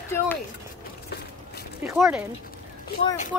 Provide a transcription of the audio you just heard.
Doing? Recording. For.